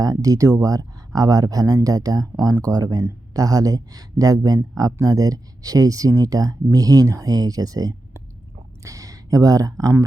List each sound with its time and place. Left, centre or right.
0.0 s speech: right